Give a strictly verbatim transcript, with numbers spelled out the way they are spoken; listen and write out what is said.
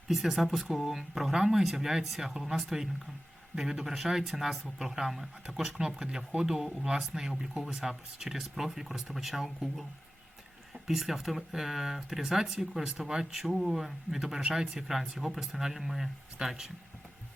Після запуску програми з'являється головна сторінка, де відображається назва програми, а також кнопка для входу у власний обліковий запис через профіль користувача у Google. Після авто- е, авторизації користувачу відображається екран з його персональними задачами.